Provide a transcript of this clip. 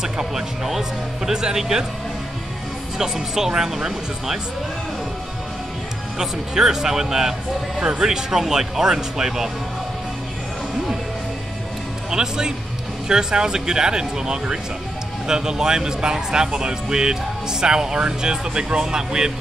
A couple extra dollars, but is it any good? It's got some salt around the rim, which is nice. Got some curaçao in there for a really strong, like, orange flavor. Honestly, curaçao is a good add-in to a margarita. The lime is balanced out by those weird sour oranges that they grow on that weird